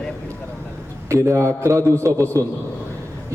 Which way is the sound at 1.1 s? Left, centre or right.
Right.